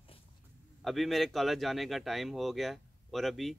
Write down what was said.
अभी मेरे कॉलेज जाने का टाइम हो गया है और अभी।